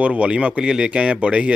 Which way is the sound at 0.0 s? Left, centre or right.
Right.